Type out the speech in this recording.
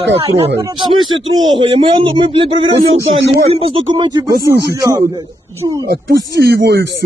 Трогаете? В смысле трогає? Ми, блядь, перевіряємо його дані, Послушай, чувак, він без документів, без ніхуя, послушай, чувак, блядь. Отпусти его, и все.